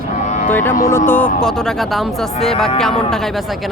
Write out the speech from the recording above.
তো এটা মূলত কত টাকা দাম চাচ্ছে বা কেমন টাকায় বেচা কেনা?